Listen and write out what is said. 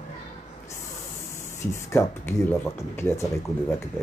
سيسكاب جير الرقم 3 غيكون راكب.